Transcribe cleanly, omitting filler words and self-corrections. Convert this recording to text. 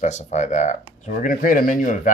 Specify that. So we're going to create a menu of